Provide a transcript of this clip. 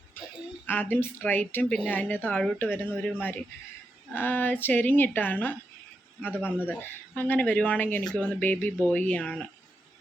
ആദ്യം സ്ട്രൈറ്റും പിന്നെ അതിന് താഴോട്ട് വരുന്ന ഒരുമാതിരി ചെരിഞ്ഞിട്ടാണ് അത് വന്നത്. അങ്ങനെ വരുവാണെങ്കിൽ എനിക്ക് തോന്നുന്നു ബേബി ബോയ് ആണ്.